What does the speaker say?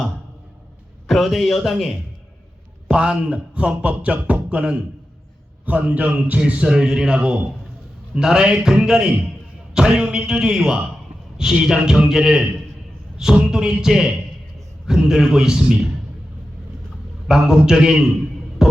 거대 여당의 반헌법적 폭거는 헌정 질서를 유린하고 나라의 근간인 자유민주주의와 시장 경제를 송두리째 흔들고 있습니다. 망국적인.